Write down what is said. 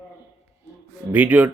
Video.